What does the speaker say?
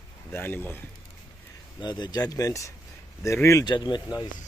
The animal. Now the judgment, the real judgment now is.